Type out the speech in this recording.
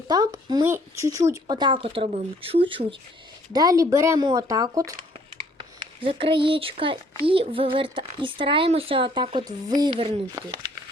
Етап ми чуть-чуть отак от робимо. Чуть-чуть. Далі беремо отак от за краєчка і стараємося отак от вивернути.